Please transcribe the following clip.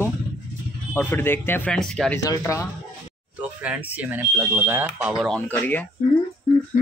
और फिर देखते हैं फ्रेंड्स क्या रिजल्ट रहा। तो फ्रेंड्स ये मैंने प्लग लगाया, पावर ऑन करी है।